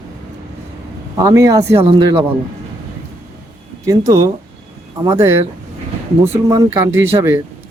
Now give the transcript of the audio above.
আমি আছি আলহামদুলিল্লাহ ভালো, কিন্তু আমাদের মুসলমান কান্ট্রি হিসাবে।